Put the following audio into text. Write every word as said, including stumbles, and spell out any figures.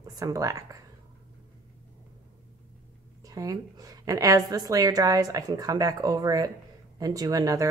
some black. Okay, and as this layer dries, I can come back over it and do another.